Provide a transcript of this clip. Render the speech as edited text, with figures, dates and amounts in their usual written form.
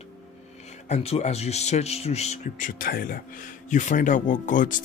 And so as you search through scripture, Tyler, you find out what God's